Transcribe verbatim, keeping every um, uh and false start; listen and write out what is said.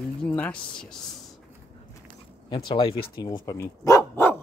Galináceas. Entra lá e vê se tem ovo pra mim.